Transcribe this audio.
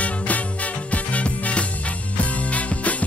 (no speech)